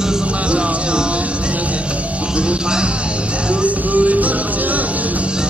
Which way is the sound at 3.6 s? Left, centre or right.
Right.